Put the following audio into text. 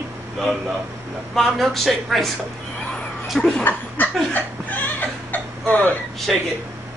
La la la. My milkshake brings. Shake it.